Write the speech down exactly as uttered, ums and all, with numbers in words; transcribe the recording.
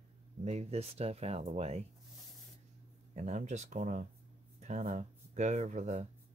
Move this stuff out of the way. And I'm just gonna kinda go over the